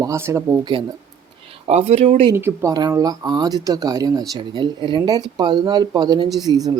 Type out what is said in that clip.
ബാഴ്സയുടെ പോക്കെന്ന്. അവരോട് എനിക്ക് പറയാനുള്ള ആദ്യത്തെ കാര്യം എന്ന് വെച്ച് കഴിഞ്ഞാൽ 2014-15 സീസണിൽ.